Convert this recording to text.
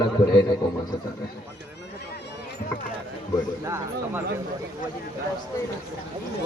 ભરાઈને comma જતા રહે. બોલ.